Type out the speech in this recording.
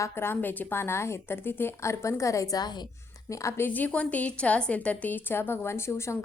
11 आंब्याची पानं आहेत तर तिथे अर्पण करायचं आहे. आणि आपली जी कोणती इच्छा असेल तर ती इच्छा भगवान शिवशंकर.